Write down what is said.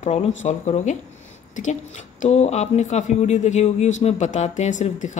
Problem solve करोगे। ठीक है, तो आपने काफ़ी वीडियो देखी होगी, उसमें बताते हैं, सिर्फ दिखा।